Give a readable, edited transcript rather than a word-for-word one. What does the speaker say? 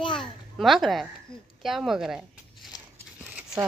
महक रहा है? क्या महक रहा है?